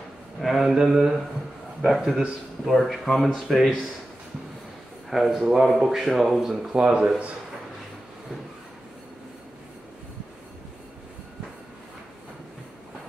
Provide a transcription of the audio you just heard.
And then back to this large common space, has a lot of bookshelves and closets.